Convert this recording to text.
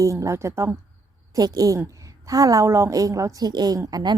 ง เราจะต้อง เช็คเอง ถ้าเราลองเองเราเช็คเอง อันนั้น